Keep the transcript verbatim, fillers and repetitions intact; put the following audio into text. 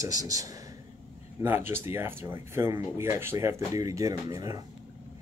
Not just the after, like film what we actually have to do to get them, you know?